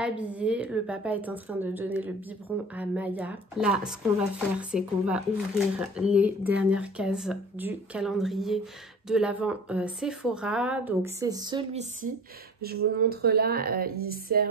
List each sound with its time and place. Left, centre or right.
0.0 s speech: centre; by 14.5 s right